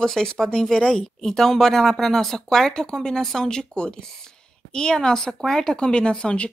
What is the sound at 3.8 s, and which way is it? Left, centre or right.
A woman's voice, left.